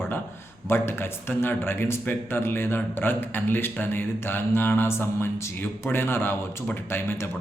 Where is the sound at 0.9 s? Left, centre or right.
Left.